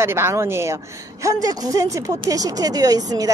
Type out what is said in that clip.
10,000원이에요. 현재 9cm 포트에 식재되어 있습니다.